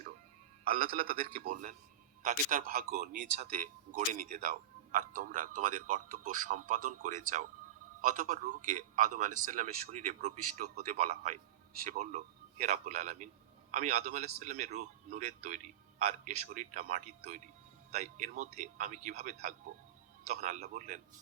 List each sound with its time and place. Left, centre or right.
0.7 s speech: right
1.0 s a man's voice: right
1.4 s a man's voice: right